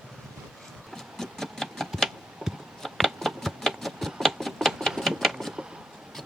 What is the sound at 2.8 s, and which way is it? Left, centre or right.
Shuffling cards, centre.